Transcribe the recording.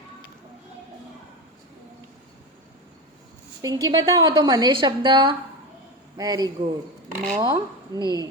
પિંકી, બતાવો તો મને શબ્દ. Very good. મ ને.